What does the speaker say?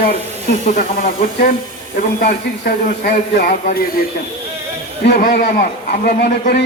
সুস্থতা কামনা করছেন এবং তার চিকিৎসার জন্য সাহায্যের হাত বাড়িয়ে দিয়েছেন। প্রিয় ভাইরা আমার, আমরা মনে করি।